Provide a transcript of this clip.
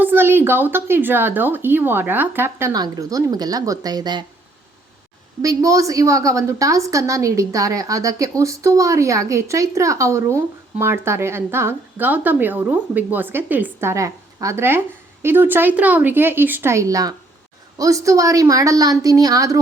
ನಲ್ಲಿ ಗೌತಮಿ ಜಾಧವ್ ಈ ವಾರ ಕ್ಯಾಪ್ಟನ್ ಆಗಿರೋದು ನಿಮಗೆಲ್ಲ ಗೊತ್ತೇ ಇದೆ. ಬಿಗ್ ಬಾಸ್ ಇವಾಗ ಒಂದು ಟಾಸ್ಕ್ ಅನ್ನ ನೀಡಿದ್ದಾರೆ. ಅದಕ್ಕೆ ಉಸ್ತುವಾರಿಯಾಗಿ ಚೈತ್ರ ಅವರು ಮಾಡ್ತಾರೆ ಅಂತ ಗೌತಮಿ ಅವರು ಬಿಗ್ ಬಾಸ್ಗೆ ತಿಳಿಸ್ತಾರೆ. ಆದರೆ ಇದು ಚೈತ್ರ ಅವರಿಗೆ ಇಷ್ಟ ಇಲ್ಲ. ಉಸ್ತುವಾರಿ ಮಾಡಲ್ಲ ಅಂತೀನಿ, ಆದರೂ.